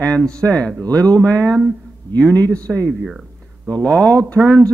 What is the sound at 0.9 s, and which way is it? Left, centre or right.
Speech, right.